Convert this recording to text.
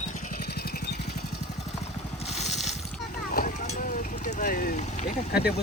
खड्डे.